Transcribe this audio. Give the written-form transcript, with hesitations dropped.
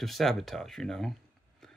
Of sabotage, you know.